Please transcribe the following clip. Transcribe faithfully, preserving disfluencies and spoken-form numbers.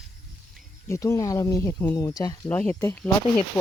อยู่ทุ่งนาเรามีเห็ดหูหนูจ้ะล้อเห็ดเต้ล้อแต่เห็ดปวก